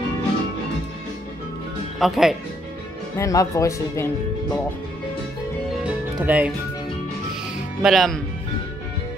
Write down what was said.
Okay. Man, my voice has been blah today. But.